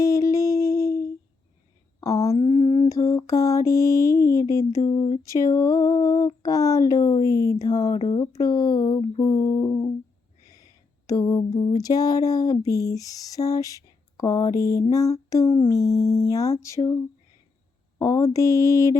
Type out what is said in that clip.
দিলে। অন্ধকারের দু চোখ আলোয় ধরো প্রভু। তবু যারা বিশ্বাস করে না তুমি আছো, ওদের।